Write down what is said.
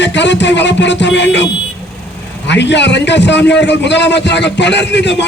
கருத்தை வளப்படுத்த வேண்டும். ஐயா ரங்கசாமி அவர்கள் முதலமைச்சராக தொடர்ந்து இந்த